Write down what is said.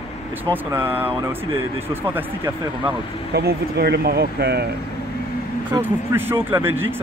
Et je pense qu'on a aussi des choses fantastiques à faire au Maroc. Comment vous trouvez le Maroc? Je le trouve plus chaud que la Belgique, ça.